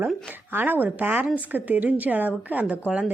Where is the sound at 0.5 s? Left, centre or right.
Right.